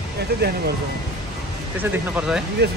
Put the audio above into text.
यस्तै देख्नुपर्छ। त्यसै देख्नुपर्छ है। विदेश।